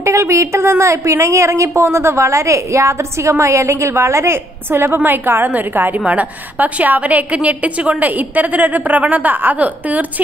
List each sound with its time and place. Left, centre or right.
0.0 s a woman's voice: right
4.6 s a woman's voice: right